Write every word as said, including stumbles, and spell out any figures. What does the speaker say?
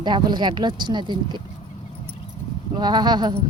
Double గడ్డలు వచ్చినాయి దీనికి. వావ్.